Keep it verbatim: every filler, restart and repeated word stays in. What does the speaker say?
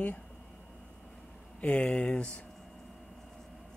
Is.